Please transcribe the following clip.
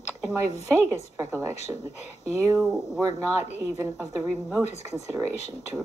In my vaguest recollection, you were not even of the remotest consideration to